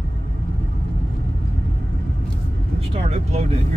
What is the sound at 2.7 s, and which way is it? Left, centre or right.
Vehicle, right.